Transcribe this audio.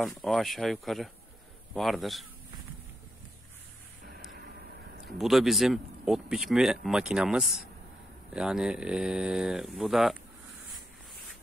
O aşağı yukarı vardır. Bu da bizim ot biçme makinamız. Yani bu da.